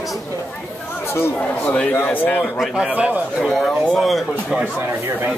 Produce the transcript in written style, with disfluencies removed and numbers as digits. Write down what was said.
Two. Well, there you guys have it right now. That's the floor inside the Pushkar Center here.